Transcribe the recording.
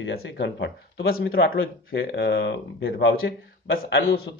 જશે ઘનફળ. તો બસ મિત્રો, આટલો જ ભેદભાવ છે. બસ આનું સૂત્ર.